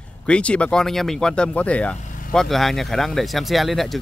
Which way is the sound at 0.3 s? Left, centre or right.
Centre.